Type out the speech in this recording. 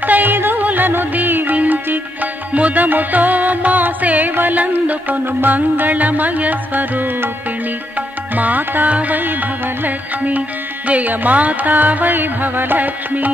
ముత్తైదువులను దీవించి ముదముతో మా సేవలందుకొను మంగళమయ స్వరూపిణి మాతా వైభవలక్ష్మి జయ మాతా వైభవలక్ష్మి.